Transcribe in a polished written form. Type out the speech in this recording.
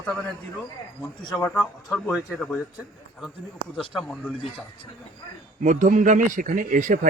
মমতা ব্যানার্জিরও মন্ত্রিসভাটা অথর্ব হয়েছে এটা বোঝাচ্ছেন। এখন তিনি উপদেষ্টা মণ্ডলী দিয়ে চালাচ্ছেন। মধ্যমগ্রামে সেখানে এসএফআই।